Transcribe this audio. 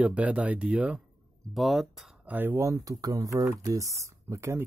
A bad idea, but I want to convert this mechanical.